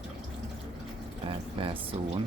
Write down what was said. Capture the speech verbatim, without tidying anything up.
แปดแปดศูนย์